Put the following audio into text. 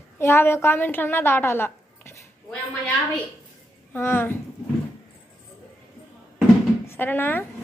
50 కామెంట్లన్నా దాటాల. ఓయమ్మ 50. సరేనా?